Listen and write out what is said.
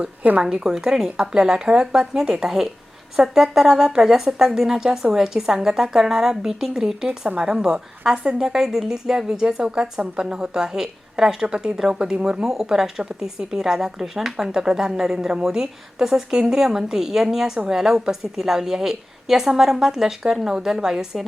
हेमांगी कुलकर्णी आपल्याला ठळक बातम्या देत आहे. 77व्या प्रजासत्ताक दिनाच्या सोहळ्याची सांगता करणारा बीटिंग रिट्रीट समारंभ आज संध्याकाळी दिल्लीतल्या विजय चौकात संपन्न होतो आहे. राष्ट्रपती द्रौपदी मुर्मू, उपराष्ट्रपती CP Radhakrishnan, पंतप्रधान नरेंद्र मोदी तसंच केंद्रीय मंत्री यांनी या सोहळ्याला उपस्थिती लावली आहे. या समारंभात लष्कर, नौदल, वायुसेना.